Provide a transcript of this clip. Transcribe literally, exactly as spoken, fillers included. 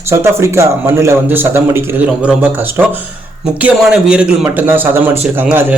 South Africa மண்ணில் வந்து சதம் அடிக்கிறது ரொம்ப ரொம்ப கஷ்டம். முக்கியமான வீரர்கள் மட்டும்தான் சதம் அடிச்சிருக்காங்க. அதில்.